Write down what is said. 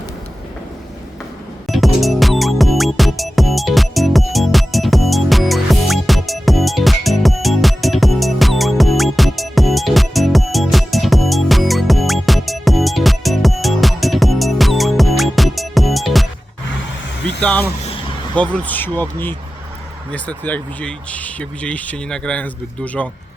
Witam, powrót z siłowni. Niestety, jak widzieliście, nie nagrałem zbyt dużo.